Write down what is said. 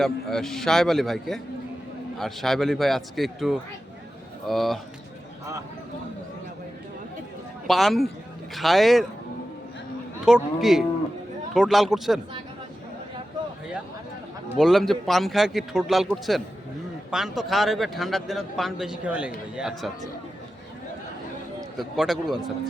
সাহেব আলী ভাইকে। আর সাহেব আলী ভাই আজকে একটু পান খায় ঠোঁট কি ঠোঁট লাল করছেন? বললাম যে পান খায় কি ঠোঁট লাল করছেন? পান তো খাওয়ার হবে, ঠান্ডার দিনে পান বেশি খাওয়া লাগে ভাইয়া। আচ্ছা আচ্ছা, তো কটা গরু আনছেন?